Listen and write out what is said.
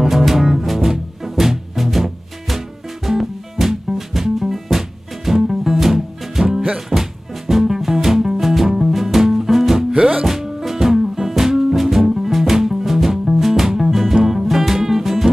Huh. Huh.